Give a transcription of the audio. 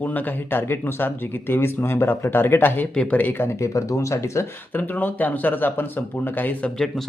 पूर्ण काही टार्गेटनुसार, जे की 23 नोव्हेंबर आपलं टार्गेट आहे पेपर 1 आणि पेपर 2साठीचं. तर मित्रांनो, त्यानुसारच आपण संपूर्ण काही सब्जेक्टनुसार.